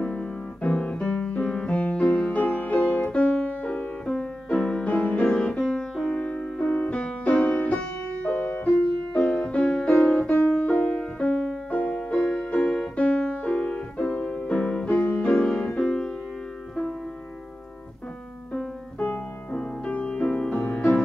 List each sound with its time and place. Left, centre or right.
0.0 s piano: centre
0.7 s music: centre
4.5 s music: centre
4.8 s music: left
6.3 s music: left
8.7 s music: centre
9.6 s piano: left
10.4 s music: left
14.9 s music: left
18.9 s music: left
19.5 s music: centre